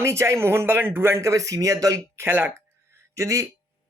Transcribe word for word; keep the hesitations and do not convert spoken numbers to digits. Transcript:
আমি চাই মোহনবাগান ডুরান্ড কাপের সিনিয়র দল খেলাক। যদি।